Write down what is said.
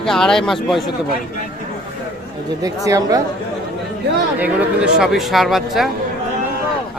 2.5 মাস বয়স হতে পারে। এই যে দেখছি আমরা, এগুলো কিন্তু সবই ষাঁড় বাচ্চা।